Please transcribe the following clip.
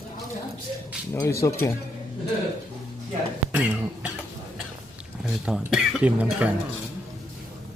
No, it's okay. ไก่ทอดจิ้มน้ำแกง.